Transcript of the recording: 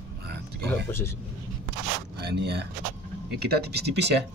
Nah, Enggak persis. Nah, ini ya. Ini kita tipis-tipis ya.